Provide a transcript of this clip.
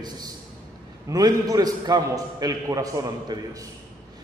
No endurezcamos el corazón ante Dios.